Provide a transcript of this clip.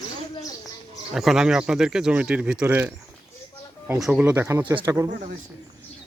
এখন আমি আপনাদেরকে জমিটির ভিতরে অংশগুলো দেখানোর চেষ্টা করব।